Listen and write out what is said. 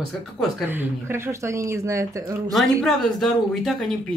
Какое оскорбление? Хорошо, что они не знают русский. Но они правда здоровые, и так они пьют.